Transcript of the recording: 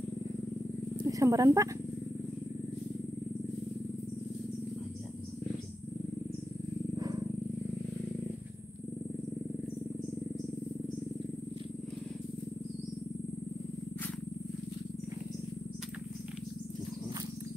Ini sambaran, Pak.